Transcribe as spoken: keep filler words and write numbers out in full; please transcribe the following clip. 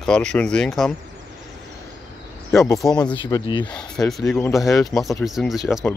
Gerade schön sehen kann. Ja, bevor man sich über die Fellpflege unterhält, macht es natürlich Sinn, sich erstmal